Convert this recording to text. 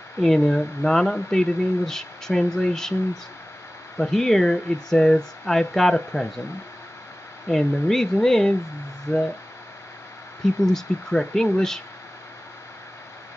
In non-updated English translations, but here it says, "I've got a present." And the reason is that people who speak correct English.